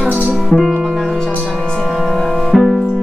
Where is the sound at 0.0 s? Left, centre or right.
Centre.